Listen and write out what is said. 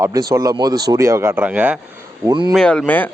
அப்படின்னு சொல்லும் போது சூர்யாவை காட்டுறாங்க. உண்மையாலுமே.